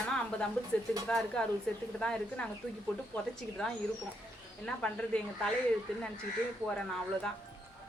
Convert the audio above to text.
50 50 செத்துக்கிட்டு தான் இருக்குது, 60 செத்துக்கிட்டு தான் இருக்குது. நாங்கள் தூக்கி போட்டு புதைச்சிக்கிட்டு தான் இருக்கோம். என்ன பண்ணுறது, எங்கள் தலையெழுத்துன்னு நினச்சிக்கிட்டே போகிறேன் நான், அவ்வளோதான்.